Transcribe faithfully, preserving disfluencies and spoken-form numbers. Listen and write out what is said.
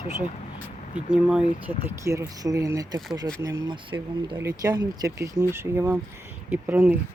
Вже піднімаються такі рослини, також одним масивом далі тягнуться, пізніше я вам і про них.